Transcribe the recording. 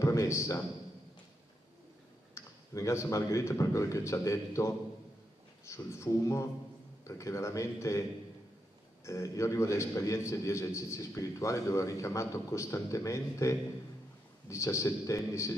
Premessa. Ringrazio Margherita per quello che ci ha detto sul fumo, perché veramente io arrivo da esperienze di esercizi spirituali dove ho richiamato costantemente 17enni,